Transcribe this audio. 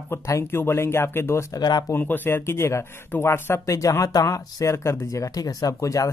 Thank you बोलेंगे आपके दोस्त, अगर आप उनको शेयर कीजिएगा तो व्हाट्सएप पे जहां तहां शेयर कर दीजिएगा, ठीक है, सबको ज़्यादा।